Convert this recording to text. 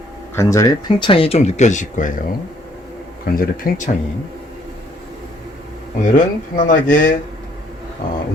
관절의 팽창이 좀 느껴지실 거예요. 관절의 팽창이. 오늘은 편안하게.